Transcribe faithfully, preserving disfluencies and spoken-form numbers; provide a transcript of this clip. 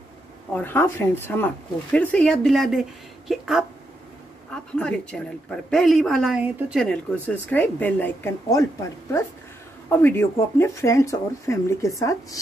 और हाँ फ्रेंड्स, हम आपको फिर से याद दिला दें कि आप आप हमारे चैनल पर पहली बार आए हैं तो चैनल को subscribe, bell icon all पर प्रेस और वीडियो को अपने फ्रेंड्स और फैमिली के साथ।